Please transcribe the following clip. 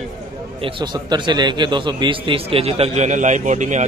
170 से लेके 220-30 केजी तक जो है ना लाइव बॉडी में आ।